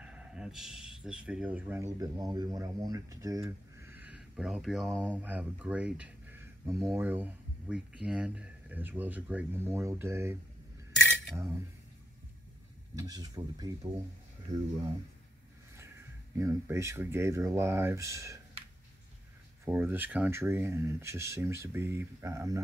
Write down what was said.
This video is running a little bit longer than what I wanted to do, but I hope you all have a great Memorial weekend as well as a great Memorial Day. This is for the people who, you know, basically gave their lives for this country, and it just seems to be, I'm not.